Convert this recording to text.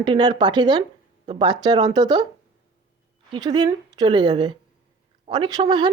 Container পাঠিয়ে দেন, তো বাচ্চার অন্তত কিছুদিন চলে যাবে। অনেক সময় হয়।